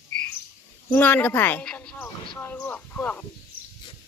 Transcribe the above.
มึงนอนกับไผ ตอนเช้าก็ซอยพวก